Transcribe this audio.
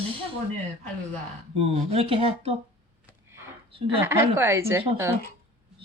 해보네, 발로다. 응, 이렇게 해, 또. 순자야, 할 거야, 이제. 손, 손.